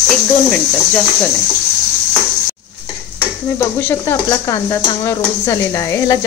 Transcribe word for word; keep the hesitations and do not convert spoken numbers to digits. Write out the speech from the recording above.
एक दोन मिनटं, जास्त नाही. तुम्ही बघू शकता आपला कांदा चांगला रोस्ट झालेला आहे. ह्याला.